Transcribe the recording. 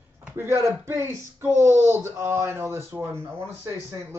We've got a base gold. Oh, I know this one. I want to say St.